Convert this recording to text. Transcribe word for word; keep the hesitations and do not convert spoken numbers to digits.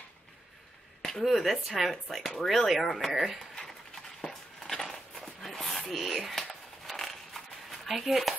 Ooh, this time it's like really on there. Let's see. I get